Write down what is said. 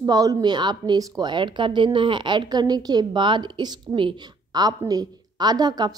Bowl में आपने इसको ऐड कर देना है। ऐड करने के बाद इसमें आपने आधा कप।